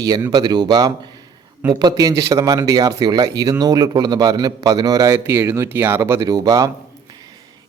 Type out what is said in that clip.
80 രൂപ. 35% DRC ഉള്ള 200 litre കൊള്ളുന്ന ബാരലിന് 11,760 രൂപ.